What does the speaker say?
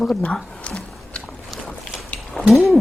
먹었나?